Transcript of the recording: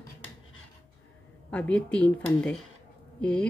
अब ये 3 फंदे, 1।